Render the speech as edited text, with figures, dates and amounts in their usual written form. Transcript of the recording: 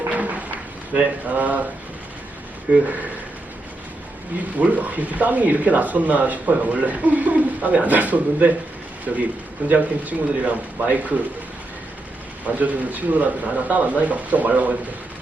네, 원래 이렇게 땀이 이렇게 났었나 싶어요. 원래 땀이 안 났었는데 저기 분장팀 친구들이랑 마이크 만져주는 친구들한테 나 땀 안 나니까 걱정 말라고 했는데.